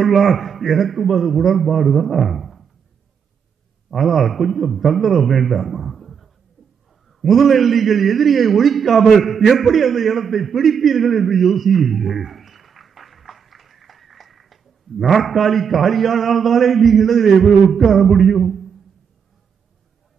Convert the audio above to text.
சொன்னால் எனக்கும் அது உடன்பாடுதான். ஆனால் கொஞ்சம் தந்திரம் வேண்டாமா? முதலில் நீங்கள் எதிரியை ஒழிக்காமல் எப்படி அந்த இடத்தை பிடிப்பீர்கள் என்று யோசியுங்கள். நாற்காலி காலியானால் தானே நீங்கள் அதிலே போய் உட்கார முடியும்.